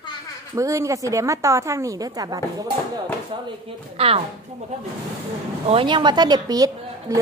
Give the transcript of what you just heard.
มื้ออื่นก็สิได้มาต่อทางนี้เด้อจ้ะบัดนี้ อ้าว โอ้ย ยังบ่ทันได้ปิด